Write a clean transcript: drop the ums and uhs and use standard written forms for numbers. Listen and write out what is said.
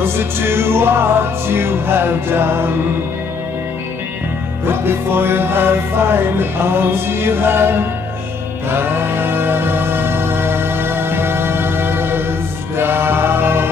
Answer to what you have done. But before you have find the answer, you have passed down.